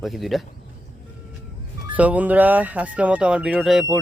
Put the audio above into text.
পাখি দুইটা। সো বন্ধুরা, আজকের মতো আমার ভিডিওটা এ।